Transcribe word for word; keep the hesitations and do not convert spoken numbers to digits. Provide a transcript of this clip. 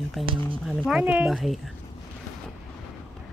Yung kanyang aming Morning. Kapitbahay. Ah.